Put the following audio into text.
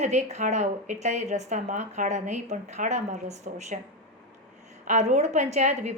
હદે ખાડાઓ, એટલે રસ્તામાં ખાડા નહીં પણ ખાડામાં રસ્તો છે. આ રોડ પંચાયત.